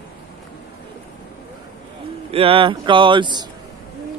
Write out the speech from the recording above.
Yeah, guys.